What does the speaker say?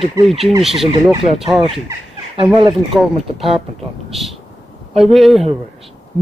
Degree geniuses in the local authority and relevant government department on this. I reiterate,